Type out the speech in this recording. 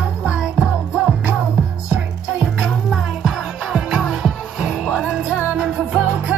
Like whoa whoa whoa, straight till you don't like. 원한다면 provoke.